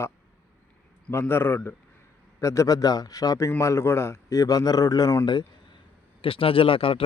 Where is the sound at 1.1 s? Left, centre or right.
Left.